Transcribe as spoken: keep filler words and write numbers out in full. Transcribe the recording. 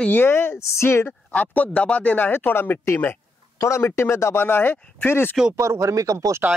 ये सीड आपको दबा देना है थोड़ा मिट्टी में, थोड़ा मिट्टी में दबाना है, फिर इसके ऊपर वर्मी कंपोस्ट आए।